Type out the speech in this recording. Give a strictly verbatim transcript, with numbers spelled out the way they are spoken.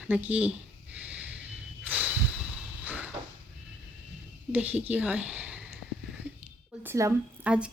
নাকি, দেখি কি হয়। বলছিলাম আজ।